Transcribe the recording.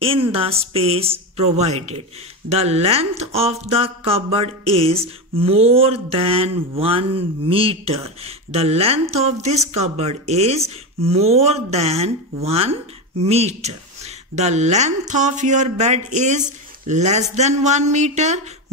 In the space provided. The length of the cupboard is more than 1 meter. The length of this cupboard is more than 1 meter. The length of your bed is less than 1 meter,